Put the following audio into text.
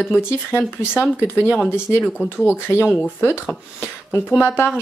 Votre motif, rien de plus simple que de venir en dessiner le contour au crayon ou au feutre. Donc pour ma part,